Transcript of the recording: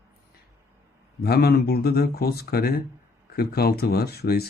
Hemen burada da cos kare 46 var. Şurayı.